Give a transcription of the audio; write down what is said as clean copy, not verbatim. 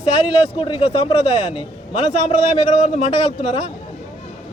శారీలు వేసుకుంటారు. ఇక్కడ సాంప్రదాయాన్ని, మన సాంప్రదాయం ఎక్కడ వరకు మంట కలుపుతున్నారా?